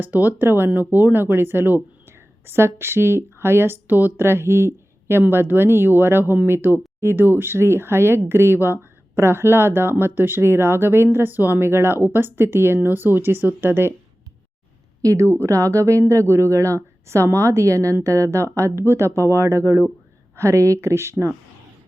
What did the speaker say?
ಸ್ತೋತ್ರವನ್ನು ಪೂರ್ಣಗೊಳಿಸಲು ಸಕ್ಷಿ ಹಯಸ್ತೋತ್ರಹಿ ಎಂಬ ಧ್ವನಿಯು ಹೊರಹೊಮ್ಮಿತು. ಇದು ಶ್ರೀ ಹಯಗ್ರೀವ, ಪ್ರಹ್ಲಾದ ಮತ್ತು ಶ್ರೀ ರಾಘವೇಂದ್ರ ಸ್ವಾಮಿಗಳ ಉಪಸ್ಥಿತಿಯನ್ನು ಸೂಚಿಸುತ್ತದೆ. ಇದು ರಾಘವೇಂದ್ರ ಗುರುಗಳ ಸಮಾಧಿಯ ನಂತರದ ಅದ್ಭುತ ಪವಾಡಗಳು. ಹರೇ ಕೃಷ್ಣ.